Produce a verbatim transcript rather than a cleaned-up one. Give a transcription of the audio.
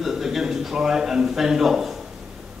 That they're going to try and fend off.